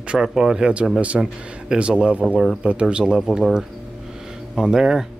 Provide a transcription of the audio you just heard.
Tripod heads are missing is a leveler, but there's a leveler on there.